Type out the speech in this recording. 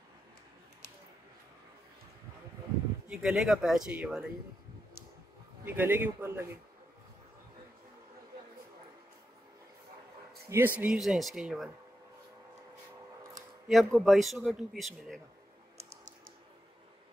ये गले का पैच है ये वाला, ये गले के ऊपर लगे। ये स्लीव्स हैं इसके, ये वाले। ये आपको 2200 का 2 पीस मिलेगा।